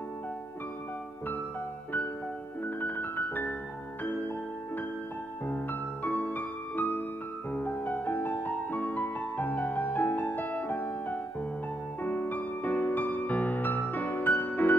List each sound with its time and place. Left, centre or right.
2.6 s piano: left
5.5 s music: left